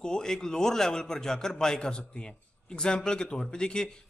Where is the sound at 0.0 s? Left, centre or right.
Centre.